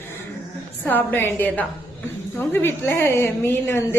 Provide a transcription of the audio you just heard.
சாப்பிட வேண்டியதுதான். உங்க வீட்டில் மீன் வந்து.